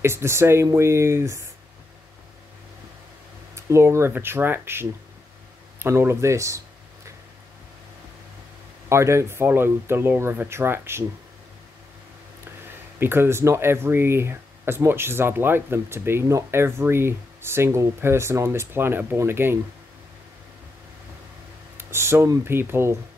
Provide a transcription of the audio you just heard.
It's the same with law of attraction and all of this. I don't follow the law of attraction because not every, as much as I'd like them to be, not every single person on this planet are born again. Some people